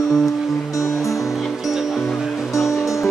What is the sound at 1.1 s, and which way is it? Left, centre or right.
Music, centre.